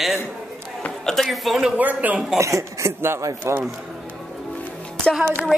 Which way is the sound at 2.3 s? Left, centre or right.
Right.